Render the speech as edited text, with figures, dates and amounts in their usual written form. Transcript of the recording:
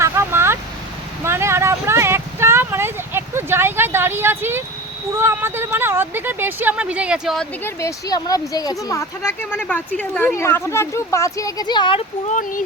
ফাঁকা মাঠ মানে, আর আমরা একটা মানে একটু জায়গায় দাঁড়িয়ে আছি, পুরো আমাদের মানে অর্ধেকের বেশি আমরা ভিজে গেছি, অর্ধেকের বেশি আমরা ভিজে গেছি। শুধু মাথাটাকে মানে বাঁচিয়ে দাঁড়িয়ে আছি। মাথাটা একটু বাঁচিয়ে রেখেছি, আর পুরো।